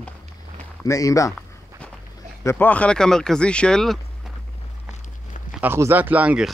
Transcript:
נעימה. ופה החלק המרכזי של אחוזת לנגה.